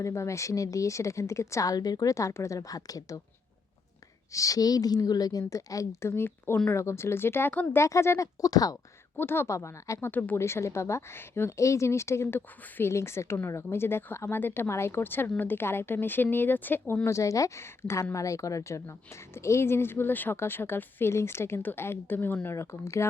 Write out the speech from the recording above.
বা মেশিনে দিয়ে সেটাখান থেকে চাল বের করে তারপরে তারা ভাত খেত। সেই দিনগুলো কিন্তু একদমই অন্যরকম ছিল, যেটা এখন দেখা যায় না কোথাও, কোথাও পাবা না, একমাত্র বরিশালে পাবা। এবং এই জিনিসটা কিন্তু খুব ফিলিংস একটা অন্যরকম। এই যে দেখো আমাদেরটা মাড়াই করছে আর অন্যদিকে আরেকটা মেশিন নিয়ে যাচ্ছে অন্য জায়গায় ধান মাড়াই করার জন্য। তো এই জিনিসগুলো সকাল সকাল ফিলিংসটা কিন্তু একদমই অন্যরকম। গ্রাম।